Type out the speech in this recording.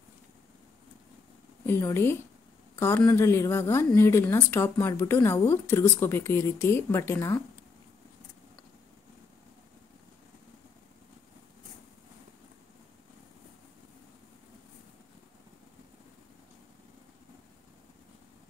ಇಲ್ಲಿ ನೋಡಿ, ಕಾರ್ನರಲ್ಲಿರುವಾಗ ನೀಡಲ್ನ ಸ್ಟಾಪ್ ಮಾಡಿಬಿಟ್ಟು ನಾವು ತಿರುಗಿಸ್ಕೋಬೇಕು ಈ ರೀತಿ ಬಟ್ಟೆನ.